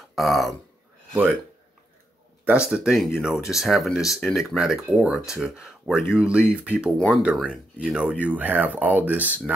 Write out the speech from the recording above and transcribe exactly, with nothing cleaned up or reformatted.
Um, but that's the thing, you know, just having this enigmatic aura to where you leave people wondering, you know, you have all this